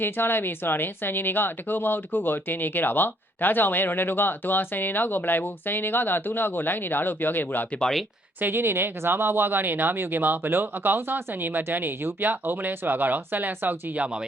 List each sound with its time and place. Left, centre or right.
0.0 s speech: left
8.4 s speech: right
13.9 s speech: right